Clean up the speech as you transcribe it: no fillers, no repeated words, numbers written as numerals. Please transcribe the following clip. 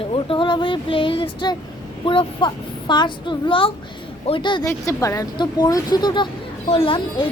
ওটা হলো আমার প্লে লিস্টের পুরো ফার্স্ট ব্লগ, ওইটা দেখতে পারেন। তো পরিচিতটা হলাম। এই।